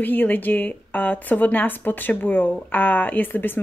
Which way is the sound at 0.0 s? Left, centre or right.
Left.